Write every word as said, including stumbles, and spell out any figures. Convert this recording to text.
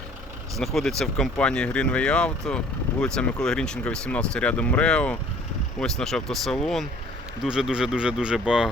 Знаходиться в компанії Greenway Auto, вулиця Миколи Грінченка, вісімнадцять, рядом МРЕО. Ось наш автосалон. Дуже-дуже-дуже дуже багато.